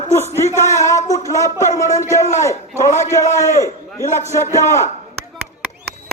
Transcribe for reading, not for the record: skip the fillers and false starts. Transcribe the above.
कुस्ती काय हा कुठला परमनंट खेळ नाही, थोडा खेळ आहे, हे लक्षात ठेवा.